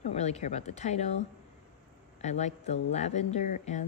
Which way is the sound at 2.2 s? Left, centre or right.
Centre.